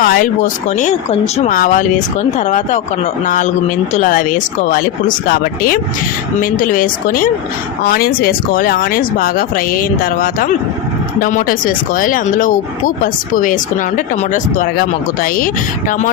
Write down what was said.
Oil పోసుకొని కొంచెం ఆవాలు వేసుకొని తర్వాత ఒక 4 మెంతులు అలా వేసుకోవాలి. పులుసు కాబట్టి మెంతులు వేసుకొని ఆనియన్స్ వేసుకోవాలి. ఆనియన్స్ బాగా ఫ్రై అయిన తర్వాత టమోటాస్ వేసుకోవాలి. అందులో ఉప్పు పసుపు వేసుకున్నామంటే టమోటాస్ త్వరగా మగ్గుతాయి.